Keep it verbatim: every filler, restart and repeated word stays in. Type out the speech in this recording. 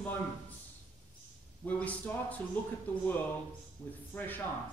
Moments where we start to look at the world with fresh eyes.